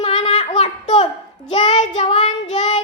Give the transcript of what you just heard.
वाटतो. जय जवान, जय.